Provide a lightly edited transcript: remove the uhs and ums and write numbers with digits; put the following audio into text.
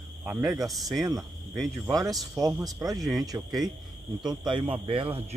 A Mega Sena vem de várias formas pra gente, ok? Então tá aí uma bela dica.